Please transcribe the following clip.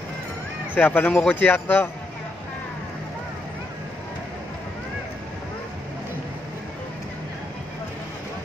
Siapa nemu kuciak tuh?